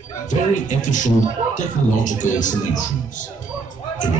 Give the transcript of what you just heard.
Very efficient technological solutions. In